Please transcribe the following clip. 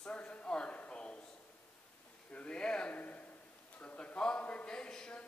Certain articles, to the end that the congregation